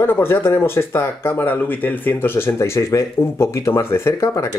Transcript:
Bueno, pues ya tenemos esta cámara Lubitel 166B un poquito más de cerca para que